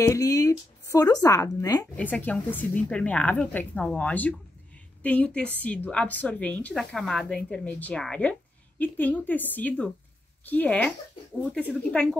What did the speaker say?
Ele for usado, né? Esse aqui é um tecido impermeável tecnológico, tem o tecido absorvente da camada intermediária e tem o tecido que é o tecido que está em